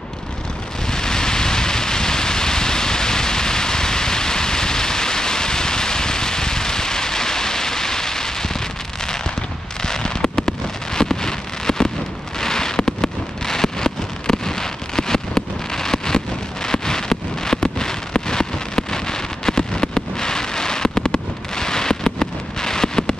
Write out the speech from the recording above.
(no speech)